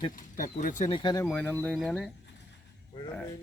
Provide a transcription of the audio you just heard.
সেটা করেছেন এখানে ময়নানন্দ ইউনিয়নে।